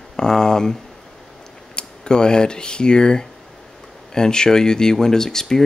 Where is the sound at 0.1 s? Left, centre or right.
Centre.